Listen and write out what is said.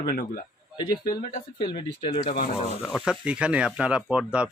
পারবেন ওগুলা। এই যে ফেলমেট আছে, ফেলমেট স্টাইল ওটা বানাতে পারবেন। অর্থাৎ এখানে আপনারা পর্দা,